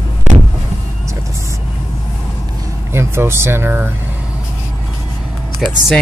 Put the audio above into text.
It's got the info center. It's got